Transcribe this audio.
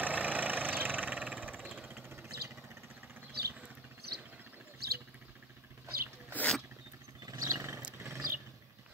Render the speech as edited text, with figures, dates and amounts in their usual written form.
(no speech)